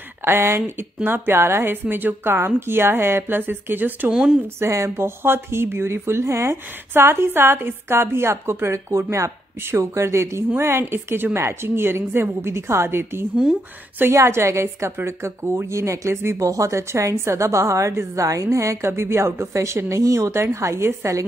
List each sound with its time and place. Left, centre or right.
0.2 s a woman's voice: right
4.1 s a woman's voice: centre
4.6 s speech: right
16.3 s a woman's voice: right
20.0 s a woman's voice: right